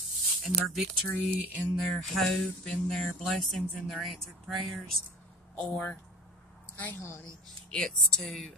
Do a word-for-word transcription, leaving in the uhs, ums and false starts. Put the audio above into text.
and their victory and their hope and their blessings and their answered prayers, or, hey honey, it's to